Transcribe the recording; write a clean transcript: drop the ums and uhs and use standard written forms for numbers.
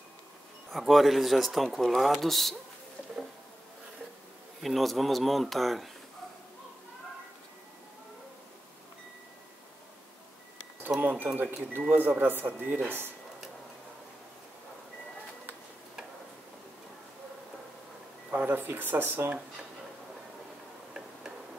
Agora eles já estão colados e nós vamos montar. Estou montando aqui duas abraçadeiras para fixação.